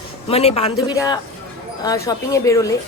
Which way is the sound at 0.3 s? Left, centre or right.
Left.